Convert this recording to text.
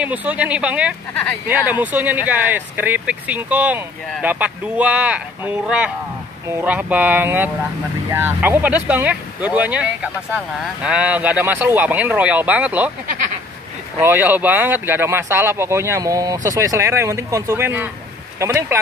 Musuhnya nih Bang ya. Ini ada musuhnya nih guys, keripik singkong. Dapat dua, murah. Murah banget. Murah meriah. Aku pedas Bang ya, dua-duanya. Oke, nggak masalah. Nah, nggak ada masalah. Wah, Abang ini royal banget loh. Royal banget, nggak ada masalah pokoknya. Mau sesuai selera, yang penting konsumen, yang penting pelanggan.